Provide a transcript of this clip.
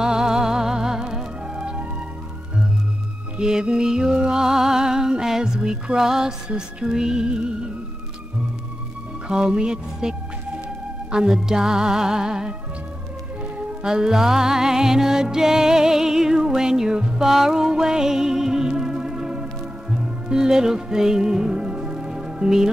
Give me your arm as we cross the street. Call me at 6 on the dot. A line a day when you're far away. Little things mean.